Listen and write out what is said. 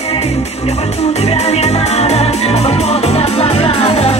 Я прошу тебя, не надо, а походу до заката.